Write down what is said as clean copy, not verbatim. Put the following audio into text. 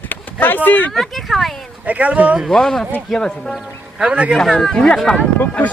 পাইছি। আমাকে খাওয়ায়েন। এ খেলবো। রন আছে কি আছে? খেলবো নাকি? খুব।